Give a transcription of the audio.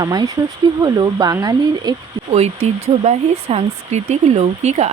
জামাই ষষ্ঠী হলো বাঙালির একটি ঐতিহ্যবাহী সাংস্কৃতিক লৌকিক।